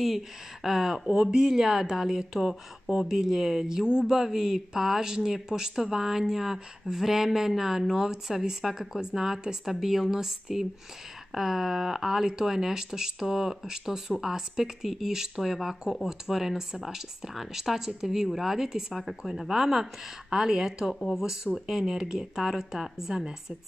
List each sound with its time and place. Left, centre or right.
0.7 s speech: centre
3.6 s speech: centre
18.9 s a woman's voice: centre